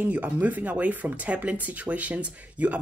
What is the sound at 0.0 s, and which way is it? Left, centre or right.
Speech, right.